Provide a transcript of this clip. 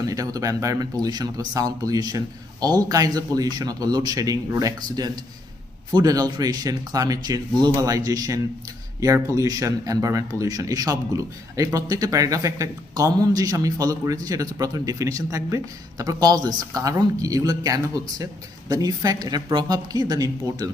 এটা হতে পারে এনভায়রনমেন্ট পলিউশন অথবা sound pollution, all kinds of pollution অথবা load shedding, road accident, food adulteration, climate change, globalization, air pollution, environment pollution, এই সবগুলো। এই প্রত্যেকটা প্যারাগ্রাফে একটা কমন জিনিস আমি ফলো করেছি, সেটা হচ্ছে প্রথম ডেফিনেশন থাকবে, তারপর কজেস, কারণ কি, এগুলো কেন হচ্ছে, দেন ইফেক্ট, এটার প্রভাব কি, দেন ইম্পর্টেন্স।